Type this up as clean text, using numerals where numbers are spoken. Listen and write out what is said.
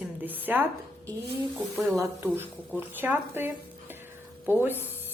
70 і купила тушку курчати по